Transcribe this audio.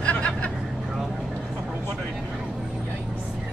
What I do. Yikes.